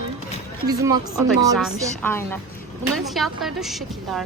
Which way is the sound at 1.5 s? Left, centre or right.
Centre.